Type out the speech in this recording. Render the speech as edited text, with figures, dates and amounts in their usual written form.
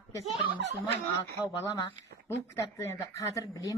Келсе, бір мұсылман тауып ала ма бұл кітапты? Енді қадір біле.